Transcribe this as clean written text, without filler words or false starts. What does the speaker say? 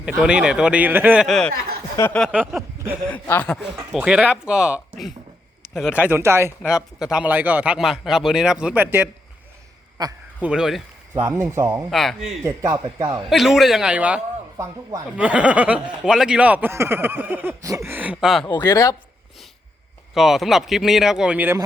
ไอตัวนี้เนี่ยตัวดีเลย อ่ะโอเคนะครับก็ ถ้าเกิดใครสนใจนะครับ จะทำอะไรก็ทักมานะครับเบอร์นี้นะครับ 087อ่ะพูดมาด้วยดิ 312 อ่ะ 7989 ไม่รู้ได้ยังไงวะ ฟังทุกวัน วันละกี่รอบ โอเคนะครับ ก็สำหรับคลิปนี้นะครับก็ไม่มีอะไรมาก